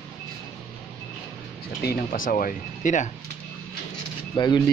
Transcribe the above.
Si Tinang Pasaway. Tina! Bago.